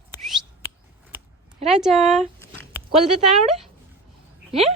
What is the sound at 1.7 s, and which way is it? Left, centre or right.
Speech, centre.